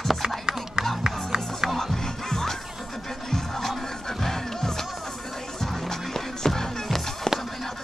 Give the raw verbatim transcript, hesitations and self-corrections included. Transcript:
Just like Big Papa, this is for my people. With the Bentleys, the Hummers, the Benz, Escalades, twenty-three inch rims, jumping out the